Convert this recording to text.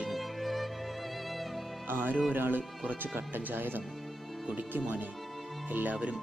ആരോ ഒരാൾ കുറച്ച് കട്ടൻ ചായ തന്നു. കുടിക്ക് മോനെ, എല്ലാവരും.